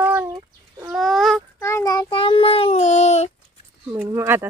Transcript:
Mo ada chamani. Buini mo ada.